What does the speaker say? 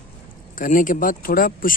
करने के बाद थोड़ा पुश।